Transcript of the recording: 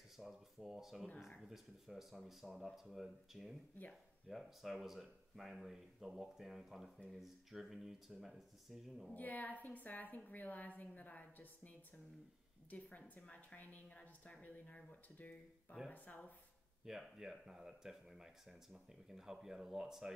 Exercise before, so No. Will this be the first time you signed up to a gym? Yeah. Yep. So was it mainly the lockdown kind of thing has driven you to make this decision, or? Yeah, I think so. I think realizing that I just need some difference in my training and I just don't really know what to do by myself. Yeah, no, that definitely makes sense, and I think we can help you out a lot. So.